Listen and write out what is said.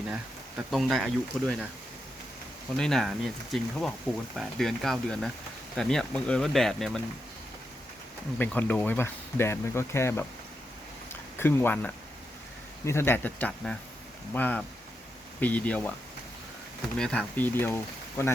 นะ แต่ต้องได้อายุเขาด้วยนะ เพราะน้อยหนาเนี่ยจริงๆเขาบอกปลูกกัน8 เดือน9 เดือนนะ แต่เนี่ยบังเอิญว่าแดดเนี่ยมันเป็นคอนโดใช่ปะแดดมันก็แค่แบบ ครึ่งวันอะ นี่ถ้าแดดจะจัดนะผมว่า ปีเดียวอะ ปลูกในถางปีเดียวก็น่า